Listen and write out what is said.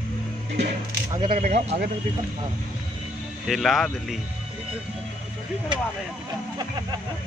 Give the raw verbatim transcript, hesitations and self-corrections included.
आगे तक देखा, आगे तक देखा। हाँ। हिला दिली।